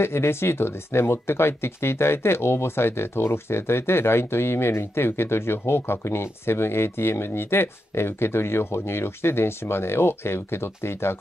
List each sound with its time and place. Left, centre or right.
0.0 s speech: left